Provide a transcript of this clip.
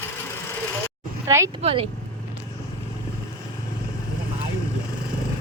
Right Bole.